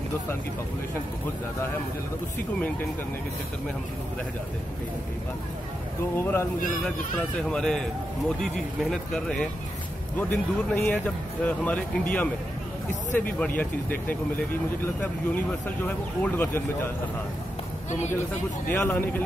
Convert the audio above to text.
हिंदुस्तान की पॉपुलेशन बहुत ज़्यादा है, मुझे लगता है उसी को मेंटेन करने के चक्कर में हम लोग रह जाते हैं कहीं ना कहीं बार। तो ओवरऑल मुझे लग रहा है जिस तरह से हमारे मोदी जी मेहनत कर रहे हैं, वो दिन दूर नहीं है जब हमारे इंडिया में इससे भी बढ़िया चीज़ देखने को मिलेगी। मुझे लगता है अब यूनिवर्सल जो है वो ओल्ड वर्जन में जा रहा है, तो मुझे लगता है कुछ नया लाने के लिए।